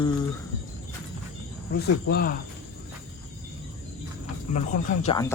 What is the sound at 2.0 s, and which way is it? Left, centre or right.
Speech, left.